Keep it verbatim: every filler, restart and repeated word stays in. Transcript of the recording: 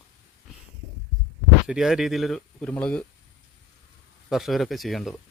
ശരിയായ രീതിയിലൊരു കുരുമുളക് കർഷകരൊക്കെ ചെയ്യേണ്ടത്.